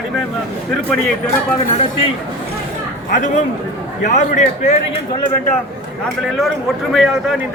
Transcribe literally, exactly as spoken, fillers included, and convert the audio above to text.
திருப்பணியை சிறப்பாக நடத்தி, அதுவும் யாருடைய பேரையும் சொல்ல வேண்டாம், நாங்கள் எல்லோரும் ஒற்றுமையாக தான் இந்த.